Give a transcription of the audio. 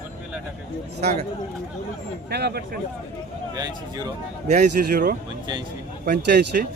सांगा. सांगा पटकन. 82 0. 82 0. 85. 85.